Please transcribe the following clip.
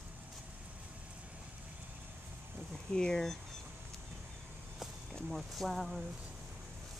Over here, got more flowers.